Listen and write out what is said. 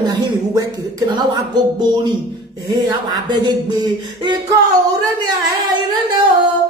Na him we ke na wa go gboni. A wa bẹghe gbe. Ikọ orene, irene o.